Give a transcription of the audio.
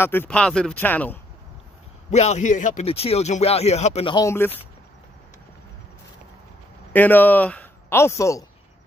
Out this positive channel. We out here helping the children. We out here helping the homeless. And also,